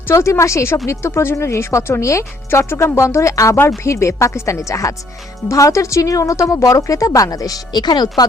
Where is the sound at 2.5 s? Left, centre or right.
Left.